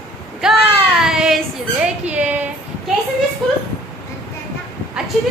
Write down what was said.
Guys ये देखिए कैसे थी स्कूल, अच्छी थी।